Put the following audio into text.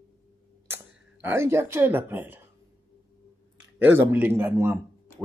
Hayi, ngiyakutshela phela. Eza mlingani wami.